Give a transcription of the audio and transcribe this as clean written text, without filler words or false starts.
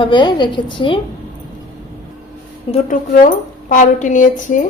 রেখেছি। দু টুকরো পাউরুটি নিয়েছি।